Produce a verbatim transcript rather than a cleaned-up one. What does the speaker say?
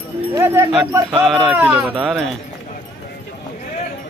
अठारह किलो बता रहे हैं।